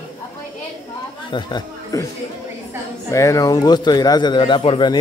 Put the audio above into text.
Bueno, un gusto y gracias de verdad por venir.